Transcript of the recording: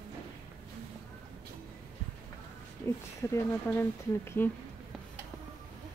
I seria na walentynki.